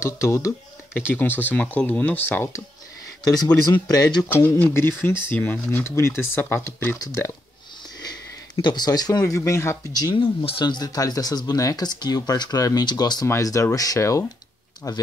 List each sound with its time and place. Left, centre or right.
0.0 s speech: left
0.9 s speech: left
3.9 s speech: left
4.3 s speech: left
8.5 s speech: left
9.4 s speech: left
10.1 s speech: left
13.4 s speech: left